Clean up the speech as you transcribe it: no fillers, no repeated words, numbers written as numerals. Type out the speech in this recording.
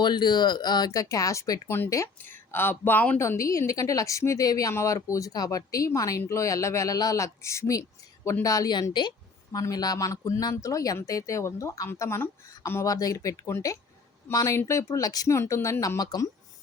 Gold ఇంకా cash పెట్టుకుంటే బాగుంటుంది. ఎందుకంటే లక్ష్మీదేవి అమ్మవారి పూజ కాబట్టి మన ఇంట్లో ఎల్లవేళలా లక్ష్మి ఉండాలి అంటే మనం ఇలా మనకున్నంతలో ఎంతైతే ఉందో అంత మనం అమ్మవారి దగ్గర పెట్టుకుంటే మన ఇంట్లో ఎప్పుడు లక్ష్మి ఉంటుందని నమ్మకం.